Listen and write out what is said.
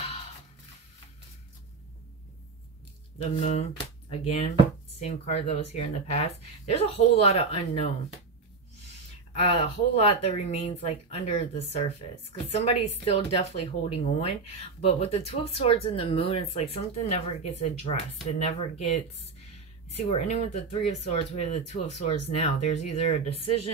The Moon, again, same card that was here in the past. There's a whole lot of unknown. A whole lot that remains like under the surface, because somebody's still definitely holding on. But with the Two of Swords and the Moon, it's like something never gets addressed. It never gets... See, we're ending with the Three of Swords. We have the Two of Swords now. There's either a decision.